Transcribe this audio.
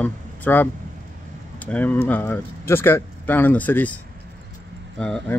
It's Rob. I'm just got down in the cities. I'm